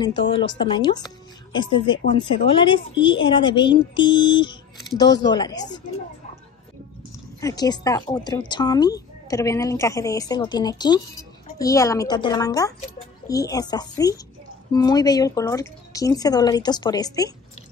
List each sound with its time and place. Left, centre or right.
0.0 s speech: centre
7.3 s speech: centre